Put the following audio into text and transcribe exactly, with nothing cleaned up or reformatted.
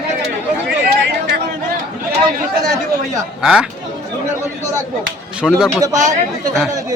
দিব ভাইয়া। হ্যাঁ, শনিবার পর্যন্ত রাখবো। শনিবার পর্যন্ত। হ্যাঁ।